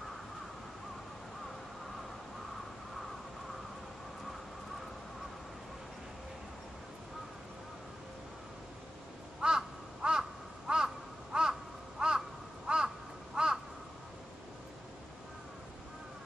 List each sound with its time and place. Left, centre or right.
9.4 s crow: centre